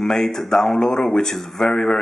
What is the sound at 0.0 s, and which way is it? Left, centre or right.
A man's voice, centre.